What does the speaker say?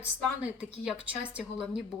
Стани, такі як часті головні болі.